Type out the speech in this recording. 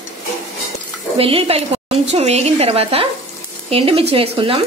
వెల్లుల్లిపాయలు కొంచెం వేగిన తర్వాత ఎండుమిర్చి వేసుకుందాం.